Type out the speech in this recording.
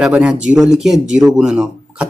बराबर यहाँ 0 लिखिए, 0 गुना 9।